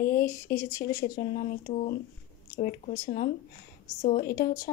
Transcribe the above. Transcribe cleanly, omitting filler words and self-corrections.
এসেছিলো, সেজন্য আমি একটু ওয়েট করছিলাম। সো এটা হচ্ছে।